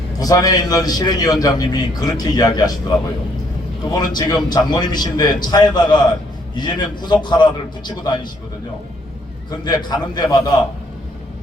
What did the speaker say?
부산에 있는 실행위원장님이 그렇게 이야기하시더라고요. 그분은 지금 장로님이신데 차에다가 이재명 구속하라를 붙이고 다니시거든요. 근데 가는 데마다.